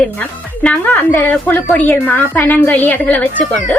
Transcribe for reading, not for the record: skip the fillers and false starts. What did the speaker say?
நாங்க அந்த புழுப்பொடியல் மா பனங்களி அதுகளை வச்சுக்கொண்டு.